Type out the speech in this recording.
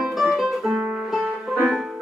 (no speech)